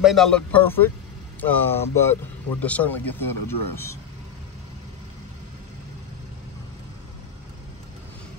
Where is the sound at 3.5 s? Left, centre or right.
Left.